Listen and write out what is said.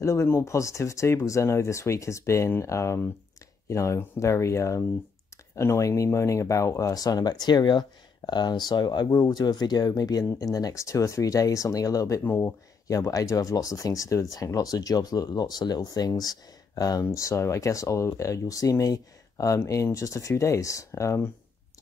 A little bit more positivity, because I know this week has been, you know, very annoying, me moaning about cyanobacteria. So I will do a video maybe in the next 2 or 3 days, something a little bit more, yeah, but I do have lots of things to do with the tank, lots of jobs, lots of little things. So I guess you'll see me in just a few days.